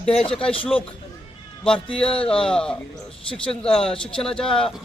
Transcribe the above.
अध्यायाचे काही श्लोक भारतीय शिक्षणाच्या.